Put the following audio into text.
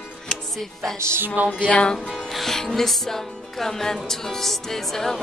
C'est vachement bien. Nous sommes quand même tous des heureux.